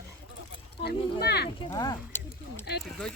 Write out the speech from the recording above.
হ্যাঁ।